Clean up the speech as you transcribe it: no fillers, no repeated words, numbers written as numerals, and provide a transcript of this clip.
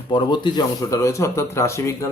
পরবর্তী যে অংশটা রয়েছে, অর্থাৎ রাশিবিজ্ঞান।